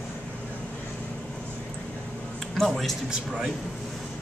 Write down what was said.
I'm not wasting Sprite.